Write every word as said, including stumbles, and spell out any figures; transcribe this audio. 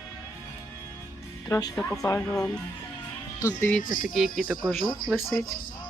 Трошки покажу вам. Тут, дивіться, такий який-то кожух висить.